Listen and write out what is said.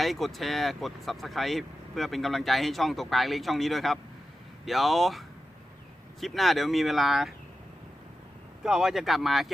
ค์กดแชร์กด Subscribe เพื่อเป็นกำลังใจให้ช่องตกปลาเล็กช่องนี้ด้วยครับ เดี๋ยว คลิปหน้าเดี๋ยวมีเวลา ก็ว่าจะกลับมา